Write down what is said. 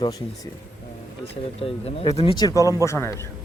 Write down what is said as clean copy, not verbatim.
10 ইঞ্চি। হ্যাঁ, এই সাইডেরটা এখানে। এটা তো নিচের কলম বসানোর।